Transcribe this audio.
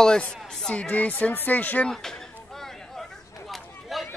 CD sensation.